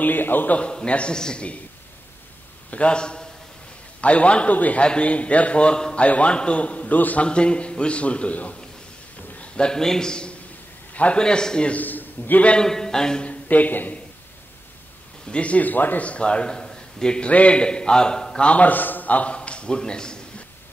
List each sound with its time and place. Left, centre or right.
0.0 s speech: left
0.6 s a man's voice: left
2.7 s a man's voice: left
7.2 s a man's voice: left
9.4 s a man's voice: centre
10.9 s a sound: left
11.1 s speech: centre
11.7 s a man's voice: left
12.6 s speech: centre
13.5 s speech: left
15.2 s speech: left
16.0 s a man's voice: left
17.3 s a man's voice: left